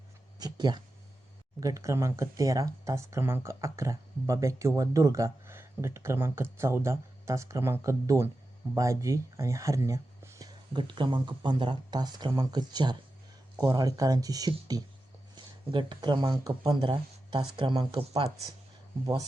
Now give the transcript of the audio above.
चिक्या. गट क्रमांक 13, तास क्रमांक 11 बब्या किंवा दुर्गा. गट क्रमांक 14, तास क्रमांक 2 बाजी आणि हरण्या. गट क्रमांक 15, तास क्रमांक 4 कोराळकरांची शिट्टी. गट क्रमांक 15, तास क्रमांक 5 बॉस.